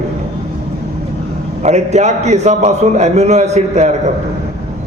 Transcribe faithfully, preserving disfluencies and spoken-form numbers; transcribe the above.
आणि त्या केसापासून ॲमिनो ॲसिड तयार करतो.